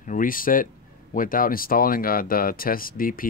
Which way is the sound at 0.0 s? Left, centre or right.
Left.